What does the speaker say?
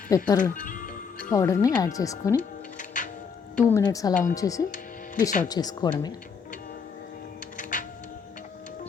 Pepper పౌడర్ని add చేసుకొని 2 minutes అలా ఉంచేసి డిష్ అవుట్ చేసుకోవడమే.